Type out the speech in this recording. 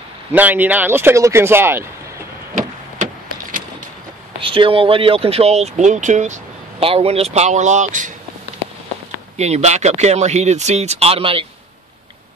99. Let's take a look inside. Steering wheel radio controls, Bluetooth, power windows, power locks. Again, your backup camera, heated seats, automatic.